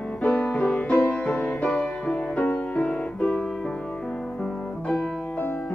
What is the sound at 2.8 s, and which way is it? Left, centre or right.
Music, centre.